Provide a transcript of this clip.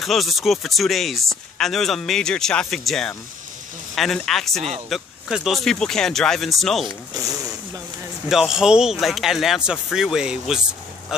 Closed the school for 2 days, and there was a major traffic jam and an accident because those people can't drive in snow. The whole like Atlanta freeway was.